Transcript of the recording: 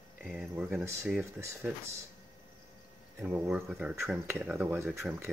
And we're going to see if this fits, and we'll work with our trim kit. Otherwise, our trim kit